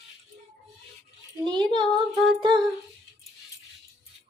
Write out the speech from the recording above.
নীরবতা।